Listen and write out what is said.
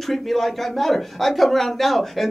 Treat me like I matter. I come around now and